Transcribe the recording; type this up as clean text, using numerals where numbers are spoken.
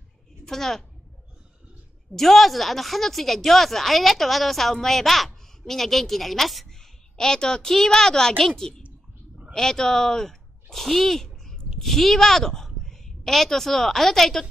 その、上手、歯のついた上手、あれだと和道さん思えば、みんな元気になります。キーワードは元気。キーワード。あなたにとっ